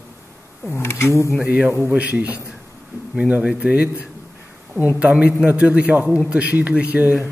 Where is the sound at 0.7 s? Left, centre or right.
Left.